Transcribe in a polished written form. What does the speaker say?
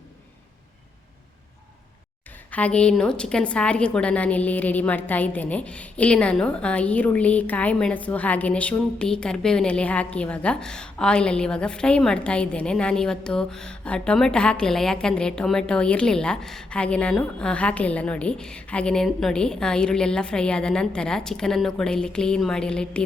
ಹಾಗೆ ಇನ್ನು ಚಿಕನ್ ಸಾರಿಗೆ ಕೂಡ ನಾನಿಲ್ಲಿ ರೆಡಿ ಮಾಡ್ತಾ ಇದ್ದೇನೆ. ಇಲ್ಲಿ ನಾನು ಈರುಳ್ಳಿ, ಕಾಯಿ ಮೆಣಸು, ಹಾಗೆಯೇ ಶುಂಠಿ, ಕರಿಬೇವಿನ ಎಲೆ ಹಾಕಿ ಇವಾಗ ಆಯಿಲಲ್ಲಿ ಇವಾಗ ಫ್ರೈ ಮಾಡ್ತಾ ಇದ್ದೇನೆ. ನಾನಿವತ್ತು ಟೊಮೆಟೊ ಹಾಕಲಿಲ್ಲ, ಯಾಕಂದರೆ ಟೊಮೆಟೊ ಇರಲಿಲ್ಲ, ಹಾಗೆ ನಾನು ಹಾಕಲಿಲ್ಲ ನೋಡಿ. ಹಾಗೆಯೇ ನೋಡಿ, ಈರುಳ್ಳಿ ಎಲ್ಲ ಫ್ರೈ ಆದ ನಂತರ ಚಿಕನನ್ನು ಕೂಡ ಇಲ್ಲಿ ಕ್ಲೀನ್ ಮಾಡಿ ಎಲ್ಲ.